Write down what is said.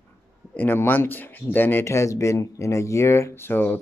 in a month than it has been in a year. So.